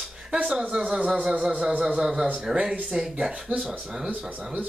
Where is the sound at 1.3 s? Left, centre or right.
Right.